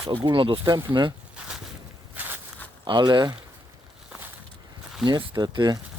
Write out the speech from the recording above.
Ogólnodostępny, ale niestety.